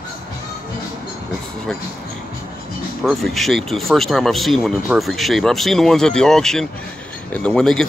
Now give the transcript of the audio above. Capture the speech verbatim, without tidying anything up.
It's like perfect shape. To the first time I've seen one in perfect shape. I've seen the ones at the auction, and the, when they get